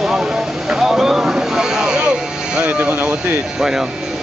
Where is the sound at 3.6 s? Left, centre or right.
Centre.